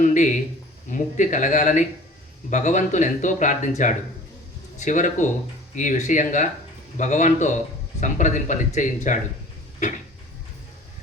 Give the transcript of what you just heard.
నుండి ముక్తి కలగాలని భగవంతుని ఎంతో ప్రార్థించాడు. చివరకు ఈ విషయంగా భగవాన్తో సంప్రదింప నిశ్చయించాడు.